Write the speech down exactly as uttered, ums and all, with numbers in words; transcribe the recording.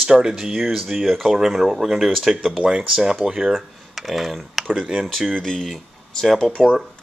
Started to use the uh, colorimeter, what we're going to do is take the blank sample here and put it into the sample port.